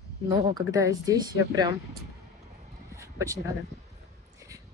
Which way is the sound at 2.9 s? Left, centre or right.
Centre.